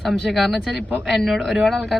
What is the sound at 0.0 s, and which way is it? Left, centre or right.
Speech, centre.